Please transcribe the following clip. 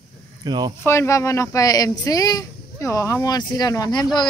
Genau. Vorhin waren wir noch bei MC. Ja, haben wir uns wieder noch einen Hamburger.